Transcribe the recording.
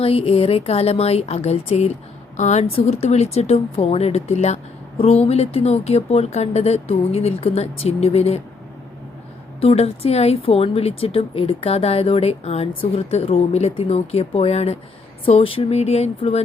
ഏറെക്കാലമായി അകൽച്ചയിൽ. ആൺസുഹൃത്ത് വിളിച്ചിട്ടും ഫോൺ എടുത്തില്ല. റൂമിലെത്തി നോക്കിയപ്പോൾ കണ്ടത് തൂങ്ങി നിൽക്കുന്ന ചിന്നുവിനെ. തുടർച്ചയായി ഫോൺ വിളിച്ചിട്ടും എടുക്കാതായതോടെ ആൺസുഹൃത്ത് റൂമിലെത്തി നോക്കിയപ്പോഴാണ് സോഷ്യൽ മീഡിയ.